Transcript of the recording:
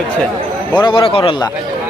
হচ্ছে বড় বড় করল্লা।